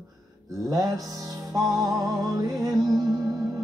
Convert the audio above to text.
Let's fall in.